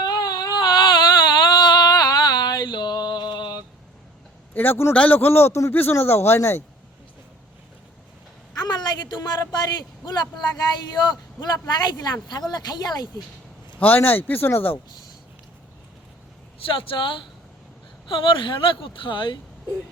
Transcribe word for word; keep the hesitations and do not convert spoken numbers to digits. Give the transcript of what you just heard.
Dialogue. এটা কোনো dialogue হলো? তুমি পিছনে যাও, হয় নাই। আমার লাগে তোমার বাড়ি গোলাপ লাগাইও, গোলাপ লাগাইছিলাম, ছাগলে খাইয়া লাইছে। হয় নাই, পিছনে যাও। চাচা, আমার হেনা কোথায়?